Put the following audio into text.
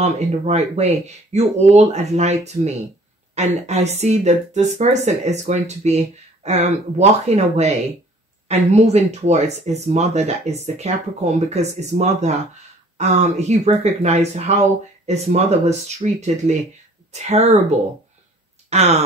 In the right way. You all had lied to me. And I see that this person is going to be walking away and moving towards his mother, that is the Capricorn, because his mother, he recognized how his mother was treated terrible.